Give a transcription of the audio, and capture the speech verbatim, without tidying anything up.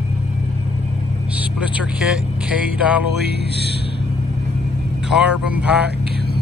Splitter kit, Cade alloys, carbon pack.